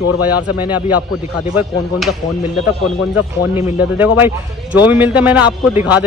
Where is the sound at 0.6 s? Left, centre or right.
Centre.